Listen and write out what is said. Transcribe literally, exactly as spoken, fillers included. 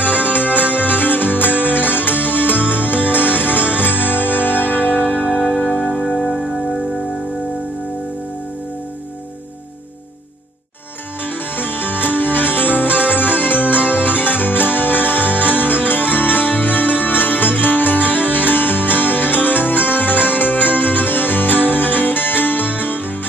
(no speech)